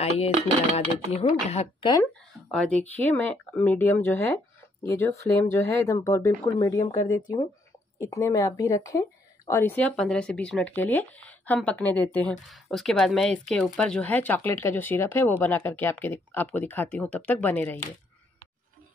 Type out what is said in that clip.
आइए इसमें लगा देती हूँ ढक्कन। और देखिए मैं मीडियम जो है, ये जो फ्लेम जो है एकदम बिल्कुल मीडियम कर देती हूँ। इतने में आप भी रखें और इसे आप 15 से 20 मिनट के लिए हम पकने देते हैं। उसके बाद मैं इसके ऊपर जो है चॉकलेट का जो सिरप है वो बना करके आपको दिखाती हूँ। तब तक बने रहिए।